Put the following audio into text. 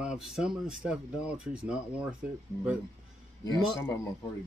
Some of the stuff at Dollar Tree's not worth it, but Yeah, some of them are pretty.